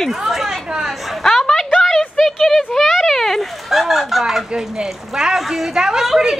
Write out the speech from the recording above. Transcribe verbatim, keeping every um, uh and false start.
Oh my gosh. Oh my God, he's sinking his head in. Oh my goodness. Wow, dude, that was pretty